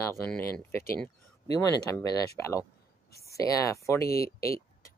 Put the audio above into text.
2015. We won in time for this battle. 48.